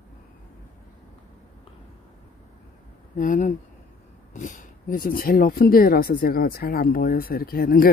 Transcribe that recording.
얘는 이게 지금 제일 높은 데라서 제가 잘 안 보여서 이렇게 하는 거예요.